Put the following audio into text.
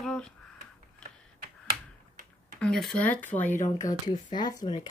I guess that's why you don't go too fast when it